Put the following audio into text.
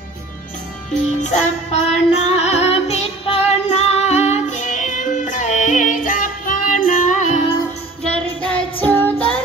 सपना विपना तिम्रै सपना गर्दछु।